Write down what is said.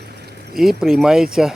І приймається.